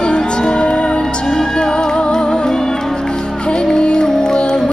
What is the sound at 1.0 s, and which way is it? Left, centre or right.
Music, centre.